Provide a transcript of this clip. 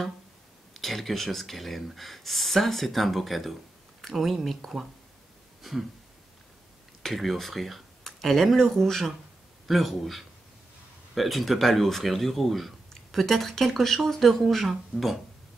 Quelque chose qu'elle aime. Ça, c'est un beau cadeau. Oui, mais quoi? Que lui offrir? Elle aime le rouge. Le rouge. Tu ne peux pas lui offrir du rouge. Peut-être quelque chose de rouge. Bon.